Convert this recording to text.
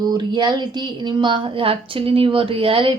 Reality ನಿಮ್ಮ actually ನೀವು reality.